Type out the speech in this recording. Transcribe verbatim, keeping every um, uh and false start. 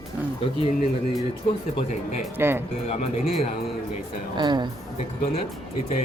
음. 여기 있는 거는 이제 추러스 버전인데 네. 그 아마 내년에 나오는 게 있어요. 네. 근데 그거는 이제.